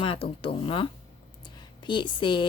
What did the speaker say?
มาตรงๆเนาะ พิเศ